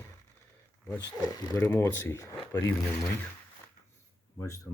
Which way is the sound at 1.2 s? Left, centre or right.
Left.